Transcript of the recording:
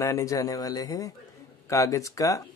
बनाने जाने वाले हैं कागज का।